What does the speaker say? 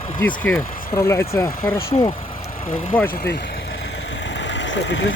Диски справляються хорошо, як бачите, все.